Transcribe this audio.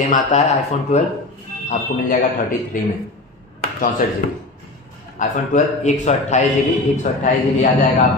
Same आता है iPhone 12 आपको मिल जाएगा 33 में, 64 GB। iPhone 12 128 GB, 128 GB आ जाएगा।